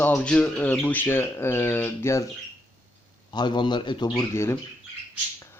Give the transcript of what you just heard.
Avcı bu işte diğer hayvanlar etobur diyelim.